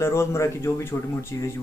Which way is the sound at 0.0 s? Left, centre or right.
Left.